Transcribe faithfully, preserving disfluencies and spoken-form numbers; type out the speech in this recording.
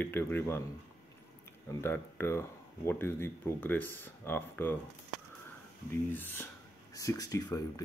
Everyone and that uh, what is the progress after these sixty-five days.